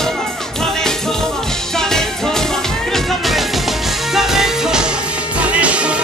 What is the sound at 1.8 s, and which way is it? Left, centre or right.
Music, centre.